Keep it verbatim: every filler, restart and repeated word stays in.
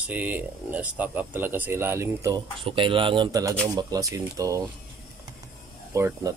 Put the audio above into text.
Kasi na-stuck up talaga sa ilalim to. So kailangan talagang baklasin to port na.